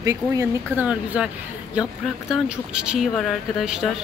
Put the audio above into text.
Begonya ne kadar güzel. Yapraktan çok çiçeği var arkadaşlar.